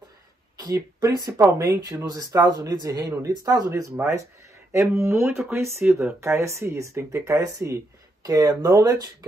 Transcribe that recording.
que principalmente nos Estados Unidos e Reino Unido, Estados Unidos mais, é muito conhecida, KSI, você tem que ter KSI, que é Knowledge, que